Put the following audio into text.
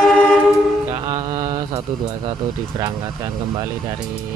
KA 121 diberangkatkan kembali dari